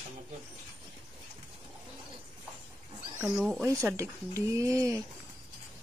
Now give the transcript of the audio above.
Kaluoy sa dikdik.